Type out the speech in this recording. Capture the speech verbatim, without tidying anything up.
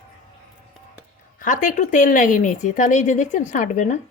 হাতে একটু তেল লাগিয়ে নিয়েছি, তাহলে এই যে দেখছেন সাঁটবে না।